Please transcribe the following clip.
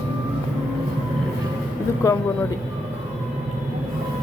ಇದು ಕಾಂಬೋ ನೋಡಿ.